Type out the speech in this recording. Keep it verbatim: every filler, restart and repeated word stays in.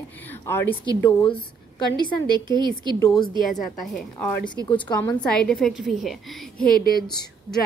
और इसकी dose condition देख के ही इसकी डोज दिया जाता है। और इसकी कुछ common side effect भी है, हेडेक, ड्राई।